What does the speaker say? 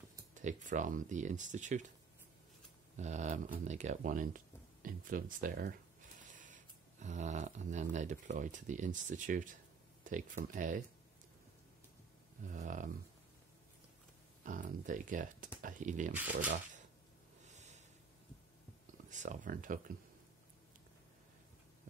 Take from the Institute, and they get one influence there. And then they deploy to the Institute, take from A, and they get a helium for that sovereign token.